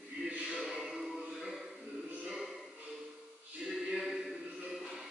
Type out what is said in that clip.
Hier is Seriekeer.